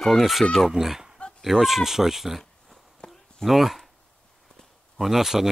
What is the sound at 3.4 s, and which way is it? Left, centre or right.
Speech, centre.